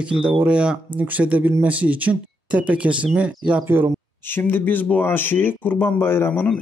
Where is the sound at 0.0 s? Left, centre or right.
Centre.